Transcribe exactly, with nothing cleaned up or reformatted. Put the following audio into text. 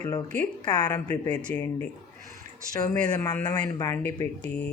లోకి కారం ప్రిపేర్ చేయండి. స్టవ్ మీద మందమైన బాండి పెట్టి.